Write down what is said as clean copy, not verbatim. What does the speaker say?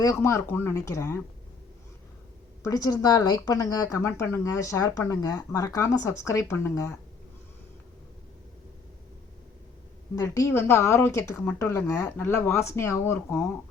உபயோகமாக இருக்கும்னு நினைக்கிறேன். பிடிச்சிருந்தா லைக் பண்ணுங்கள், கமெண்ட் பண்ணுங்கள், ஷேர் பண்ணுங்கள், மறக்காமல் சப்ஸ்கிரைப் பண்ணுங்கள். இந்த டீ வந்து ஆரோக்கியத்துக்கு மட்டும் இல்லைங்க, நல்ல வாசனையாகவும் இருக்கும்.